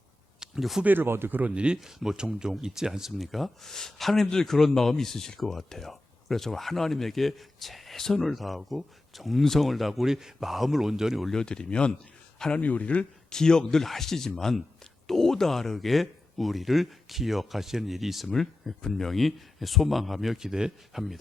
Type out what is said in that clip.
이제 후배를 봐도 그런 일이 뭐 종종 있지 않습니까? 하나님도 그런 마음이 있으실 것 같아요. 그래서 하나님에게 최선을 다하고 정성을 다하고 우리 마음을 온전히 올려드리면 하나님이 우리를 기억 늘 하시지만 또 다르게 우리를 기억하시는 일이 있음을 분명히 소망하며 기대합니다.